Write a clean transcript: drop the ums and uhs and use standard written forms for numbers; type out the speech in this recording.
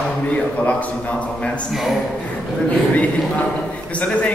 Mee en voilà, ik zie een aantal mensen al de beweging maken. Dus dat is eigenlijk.